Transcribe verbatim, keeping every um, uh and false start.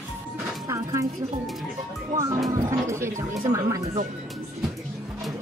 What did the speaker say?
打开之后，哇，看这个蟹脚也是满满的肉。